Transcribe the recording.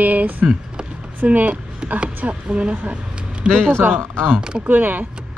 です。うん。爪、あ、ちゃう、ごめんなさい。で、ここか。その、うん。置くね。